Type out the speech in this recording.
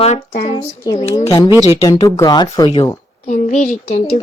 Thanksgiving can be written to God for you. Can be written to.